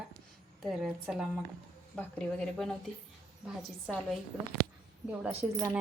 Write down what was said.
तर चला मग भाकरी वगैरे बनवते. भाजी चालू आहे इकडं, घेवडा शिजला नाही.